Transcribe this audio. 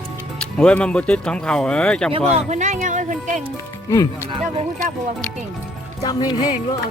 โอ้ยมันบ่ติดคำเข่าเอ้ยจำคอย อย่าบอกเพิ่นได้ไงเอ้ยเพิ่นเก่ง อืม เจ้าบ่ฮู้จักบ่ว่าเพิ่นเก่ง จำแห้งๆลูกเอา